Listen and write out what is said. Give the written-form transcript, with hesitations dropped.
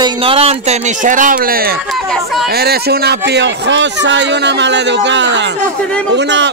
Ignorante, miserable. Eres una piojosa y una maleducada. Una.